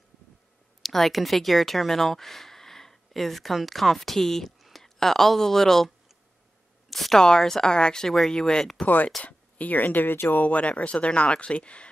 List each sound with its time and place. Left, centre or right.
0.8 s speech: centre
4.6 s a sound: centre
4.8 s a woman's voice: centre
6.9 s a sound: centre
7.2 s speech: centre
8.8 s speech: left
10.3 s speech: left